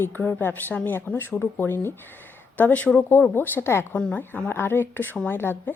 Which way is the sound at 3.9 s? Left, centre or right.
Left.